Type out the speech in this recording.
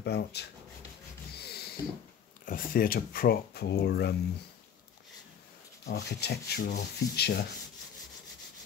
About a theatre prop or architectural feature.